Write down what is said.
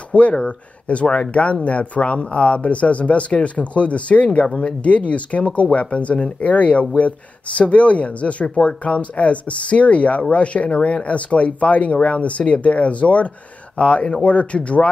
Twitter is where I'd gotten that from, but it says investigators conclude the Syrian government did use chemical weapons in an area with civilians. This report comes as Syria, Russia, and Iran escalate fighting around the city of Deir ez-Zor in order to